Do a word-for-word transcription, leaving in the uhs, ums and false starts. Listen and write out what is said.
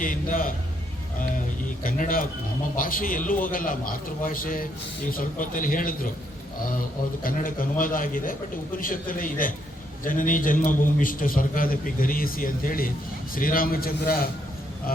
ಇಂದ ಆ, ಈ ಕನ್ನಡ ನಮ್ಮ ಭಾಷೆ ಎಲ್ಲೂ ಹೋಗಲ್ಲ. ಮಾತೃಭಾಷೆ ಈಗ ಸ್ವಲ್ಪ ಹೊತ್ತಲ್ಲಿ ಹೇಳಿದ್ರು, ಆ, ಅದು ಕನ್ನಡಕ್ಕೆ ಅನುವಾದ ಆಗಿದೆ, ಬಟ್ ಉಪನಿಷತ್ತಲ್ಲೇ ಇದೆ, ಜನನಿ ಜನ್ಮಭೂಮಿಶ್ಚ ಸ್ವರ್ಗಾದಪಿ ಗರೀಯಸಿ ಅಂತೇಳಿ ಶ್ರೀರಾಮಚಂದ್ರ.